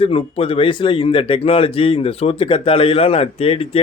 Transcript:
30 வயசில் இந்த டெக்னாலஜி, இந்த சோத்து கத்தாழையெல்லாம் நான் தேடி தேடி.